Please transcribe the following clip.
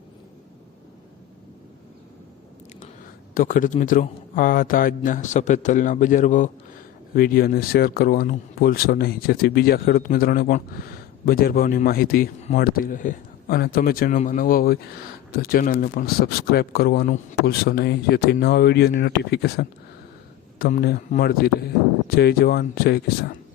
તો ખેડૂત મિત્રો, આ હતા આજના સફેદ તલના બજાર ભાવ. વિડીયોને શેર કરવાનું ભૂલશો નહીં, જેથી બીજા ખેડૂત મિત્રોને પણ બજાર ભાવની માહિતી મળતી રહે. અને તમે ચેનલમાં નવા હોય તો ચેનલને પણ સબસ્ક્રાઈબ કરવાનું ભૂલશો નહીં, જેથી નવા વિડીયોની નોટિફિકેશન તમને મળતી રહે. જય જવાન, જય કિસાન.